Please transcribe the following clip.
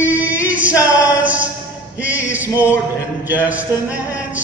Jesus, He is more than just an answer.